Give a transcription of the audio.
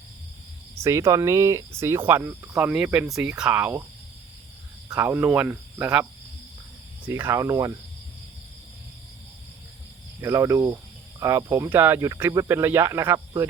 สีตอนนี้สีขวัญตอนนี้เป็นสีขาว ขาวนวลนะครับ สีขาวนวล เดี๋ยวเราดู ผมจะหยุดคลิปไว้เป็นระยะนะครับ เพื่อ